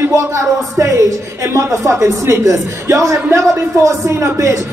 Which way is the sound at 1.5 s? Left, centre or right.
Right.